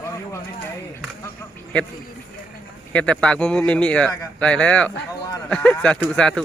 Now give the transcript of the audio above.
เฮ็ดแต่ปากมุมุมิมิก็ได้แล้ว สาธุสาธุ